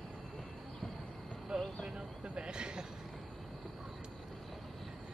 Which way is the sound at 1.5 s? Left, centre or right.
Right.